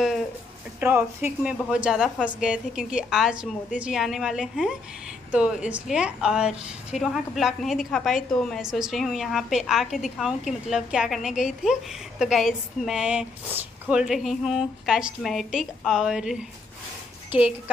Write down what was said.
Traffic में बहुत ज़्यादा फंस गए थे क्योंकि आज मोदी जी आने वाले हैं, तो इसलिए। और फिर वहाँ का ब्लॉग नहीं दिखा पाई, तो मैं सोच रही हूँ यहाँ पे आके दिखाऊँ कि मतलब क्या करने गई थी। तो गाइस मैं खोल रही हूँ कॉस्मेटिक और केक।